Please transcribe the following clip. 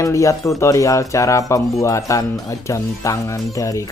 Lihat tutorial cara pembuatan jam tangan dari